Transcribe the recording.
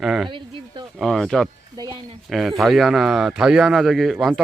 I will give to 자, Diana. 예, 다이아나 저기.